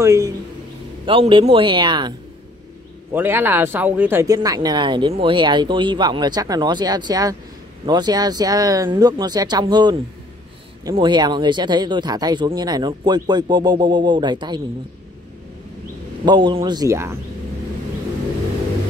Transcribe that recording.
Các ông đến mùa hè, có lẽ là sau cái thời tiết lạnh này này, đến mùa hè thì tôi hy vọng là chắc là nó sẽ nước nó sẽ trong hơn. Đến mùa hè mọi người sẽ thấy tôi thả tay xuống như này, nó quay quay quay bâu bâu bâu bâu đầy tay mình luôn. Bâu xong nó rỉa.